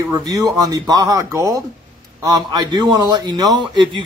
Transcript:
Review on the Baja Gold. I do want to let you know, if you